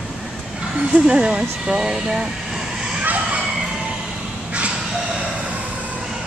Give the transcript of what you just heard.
Another one sprawled out.